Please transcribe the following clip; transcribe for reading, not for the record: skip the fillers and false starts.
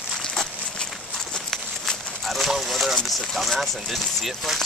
I don't know whether I'm just a dumbass and didn't see it first.